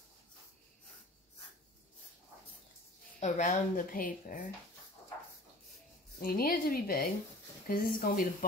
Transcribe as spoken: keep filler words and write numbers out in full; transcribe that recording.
Around the paper. You need it to be big, because this is gonna be the